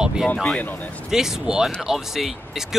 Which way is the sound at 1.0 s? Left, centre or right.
Centre.